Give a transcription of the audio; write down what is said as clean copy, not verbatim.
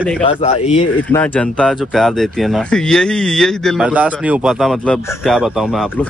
बस ये इतना जनता जो प्यार देती है ना, यही दिल में बर्दाश्त नहीं हो पाता, मतलब क्या बताऊं मैं आप लोग।